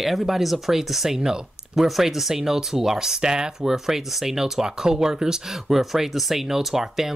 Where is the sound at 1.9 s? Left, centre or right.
Centre.